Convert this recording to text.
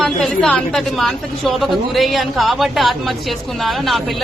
తెలుసా, అంతటి మానసిక క్షోభకు గురయ్యాను కాబట్టి ఆత్మహత్య చేసుకున్నాను. నా పిల్లలు.